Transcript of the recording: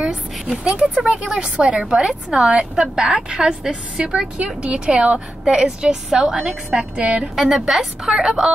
You think it's a regular sweater, but it's not. The back has this super cute detail that is just so unexpected. And the best part of all